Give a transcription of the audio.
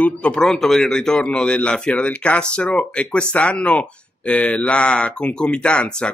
Tutto pronto per il ritorno della Fiera del Cassero e quest'anno la concomitanza